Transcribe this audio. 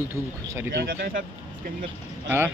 धूप, खूब सारी धूप। हाँ।